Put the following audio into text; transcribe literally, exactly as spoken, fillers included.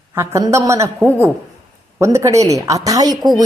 ಆ ಕಂದಮ್ಮನ ಕೂಗು ಒಂದು ಕಡೆಯಲ್ಲಿ, ಆ ತಾಯಿ ಕೂಗು.